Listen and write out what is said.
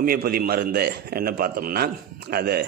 Homeopathy மருந்து என்ன பார்த்தோம்னா அது.